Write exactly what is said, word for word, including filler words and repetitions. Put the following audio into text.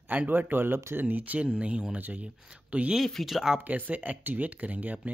Android twelve से नीचे नहीं होना चाहिए। तो ये फीचर आप कैसे एक्टिवेट करेंगे अपने।